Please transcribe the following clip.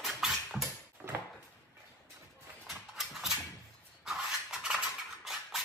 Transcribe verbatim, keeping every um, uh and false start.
(no speech)